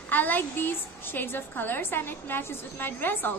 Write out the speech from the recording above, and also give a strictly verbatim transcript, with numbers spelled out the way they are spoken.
I like these shades of colors and it matches with my dress also.